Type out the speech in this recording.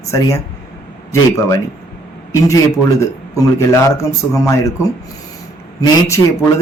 சரியா? ஜெய் பவானி. இன்றைய பொழுது உங்களுக்கு எல்லாருக்கும் சுகமாக இருக்கும். நேற்றைய பொழுது.